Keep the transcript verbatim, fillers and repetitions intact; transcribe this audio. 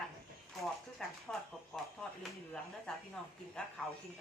กรอบคือกันทอดกรอบๆทอดเหลืองๆเด้อจ้าพี่น้องกินกับข้าวกิน